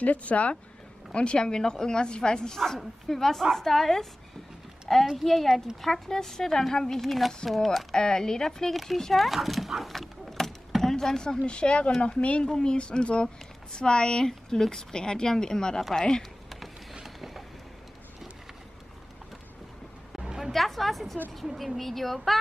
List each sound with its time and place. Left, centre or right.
0.0 s speech: left; by 4.1 s centre
5.1 s speech: centre
7.9 s speech: centre
17.0 s vehicle: centre
20.2 s a sound: centre
20.5 s speech: centre